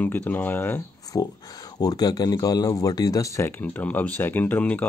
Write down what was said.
कितना आया है 4। और क्या क्या निकालना, what is the second term. अब सेकंड टर्म निकाल।